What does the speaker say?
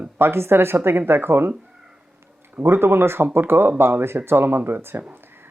পাকিস্তানের সাথে কিন্তু এখন গুরুত্বপূর্ণ সম্পর্ক বাংলাদেশের চলমান রয়েছে।